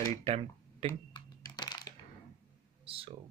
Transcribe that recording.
Very tempting. So.